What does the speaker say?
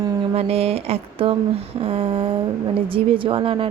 মানে একদম মানে জিভে জল আনার।